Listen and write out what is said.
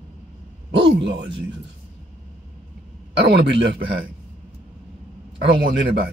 Oh, Lord Jesus. I don't want to be left behind. I don't want anybody.